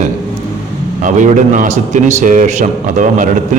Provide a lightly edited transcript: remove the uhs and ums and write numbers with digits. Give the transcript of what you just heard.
അവയുടെ നാശത്തിന് ശേഷം അഥവാ മരണത്തിന്.